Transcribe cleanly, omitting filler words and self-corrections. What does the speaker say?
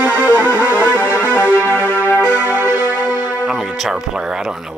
I'm a guitar player. I don't know.